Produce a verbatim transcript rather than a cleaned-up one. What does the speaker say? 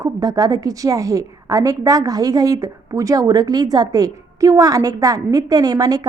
खूप धकाधकीची आहे. अनेकदा घाईघाईत पूजा उरकली जाते किंवा अनेकदा नित्यनेमाने.